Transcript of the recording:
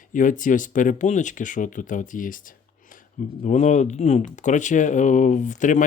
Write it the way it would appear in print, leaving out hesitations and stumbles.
І оці ось перепоночки, що тут от є, воно, ну, коротше, в